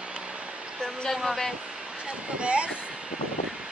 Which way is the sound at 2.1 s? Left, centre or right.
Right.